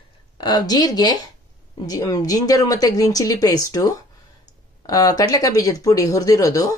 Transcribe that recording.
ಜೀರಿಗೆ, ಜಿಂಜರು ಮತ್ತು green chilli paste, ಕಡಲೆಕಾಯಿ ಬೀಜದ ಪುಡಿ ಹುರಿದಿರೋದು.